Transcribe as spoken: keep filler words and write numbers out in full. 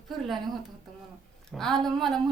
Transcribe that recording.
फिरल्याने होत होतं म्हणून आलं मला.